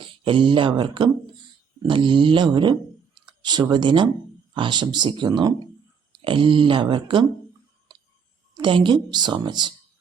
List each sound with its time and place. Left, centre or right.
0.0 s a woman's voice: centre
8.5 s a woman's voice: centre